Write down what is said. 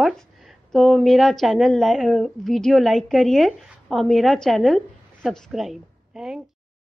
तो मेरा channel video like करिए और मेरा channel subscribe. Thank.